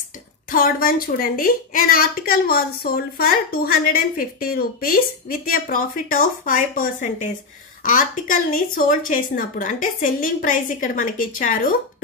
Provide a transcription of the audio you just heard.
Third one చూడండి. An article was sold for ₹250 with a profit of 5%. ఆర్టికల్ని sold చేసినప్పుడు అంటే selling price ఇక్కడ మనకి ఇచ్చారు.